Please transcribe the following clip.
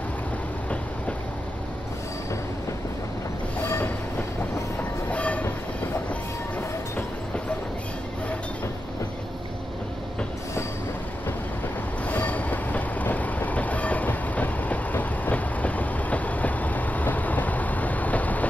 (no speech)